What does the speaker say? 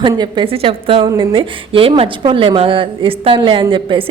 అని చెప్పేసి చెప్తా ఉండింది. ఏం మర్చిపోలేమా, ఇస్తానులే అని చెప్పేసి.